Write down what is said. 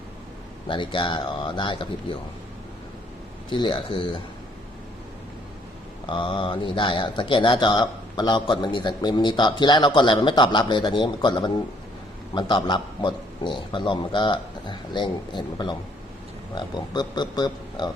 นาฬิกา อ๋อ ได้กระพริบอยู่ ที่เหลือคือ อ๋อ นี่ได้ครับสังเกตหน้าจอครับเรากดมันมีตอบ ทีแรกเรากดอะไรมันไม่ตอบรับเลย ตอนนี้มันกดแล้วมันตอบรับหมด นี่พัดลมมันก็เร่งเห็นไหมพัดลม มาผมปึ๊บปึ๊บปึ๊บโอ